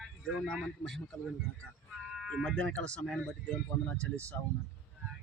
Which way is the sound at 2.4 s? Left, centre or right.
Centre.